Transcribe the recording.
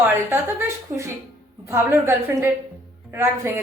বলটা তো বেশ খুশি, ভাবলো গার্লফ্রেন্ডের রাগ ভেঙে।